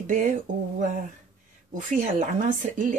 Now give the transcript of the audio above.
وفيها العناصر اللي.